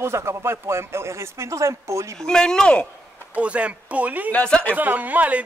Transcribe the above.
Ozalaka papa pour respect, oza impoli boye. Mais non. Oza impoli. Naza oza na mal.